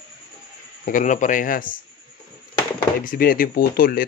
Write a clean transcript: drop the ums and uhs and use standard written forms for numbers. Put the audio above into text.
Nagkaroon na parehas. Ibig sabihin ito yung putol.